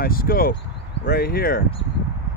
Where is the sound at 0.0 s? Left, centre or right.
Left.